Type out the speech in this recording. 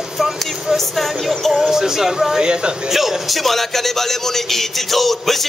From the first time you hold me right. Yo, she man a cannibal, them money eat it out. When she